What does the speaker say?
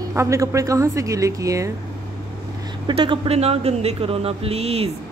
आपने कपड़े कहाँ से गीले किए हैं बेटा? कपड़े ना गंदे करो ना प्लीज़।